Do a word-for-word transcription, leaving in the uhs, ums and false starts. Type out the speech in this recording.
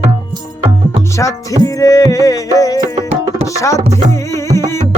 সাথী রে সাথী।